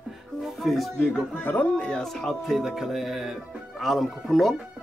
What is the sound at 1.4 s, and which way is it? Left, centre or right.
Speech, left.